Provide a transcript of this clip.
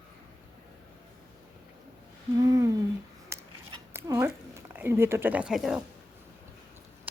আর এর ভেতরটা দেখাই দাঁড়াও।